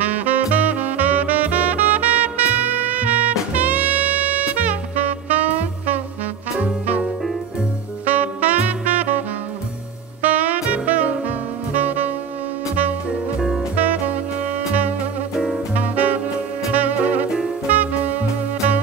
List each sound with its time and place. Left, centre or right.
0.1 s music: right
8.0 s music: right
10.2 s saxophone: right
13.7 s saxophone: right
15.7 s jazz: right
16.7 s music: right